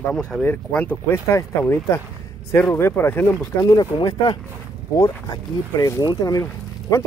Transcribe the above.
Vamos a ver cuánto cuesta esta bonita CR-V para si andan buscando una como esta. Por aquí pregunten, amigos. ¿Cuánto?